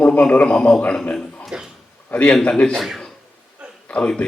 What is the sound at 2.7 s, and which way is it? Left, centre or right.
Speech, centre.